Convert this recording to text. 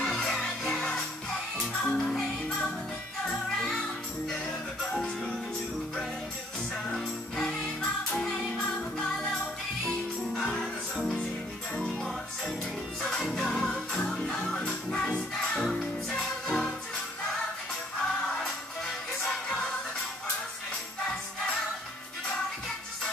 Yeah, yeah. Hey mama, look around. Everybody's grooving to a brand new sound. Hey mama, follow me. I got something that you wanna set free. So let go, go, go, and pass down. Say hello to love in your heart. 'Cause I know that the world's spinning fast now. You gotta get yourself.